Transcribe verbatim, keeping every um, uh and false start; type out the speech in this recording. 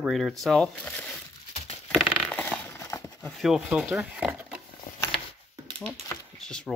Carburetor itself, a fuel filter. Oh, let's just roll.